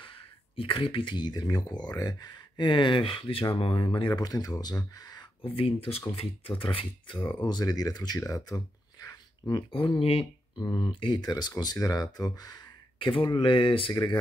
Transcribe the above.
i crepiti del mio cuore e, diciamo, in maniera portentosa, ho vinto, sconfitto, trafitto, oserei dire trucidato, ogni hater sconsiderato che volle segregare.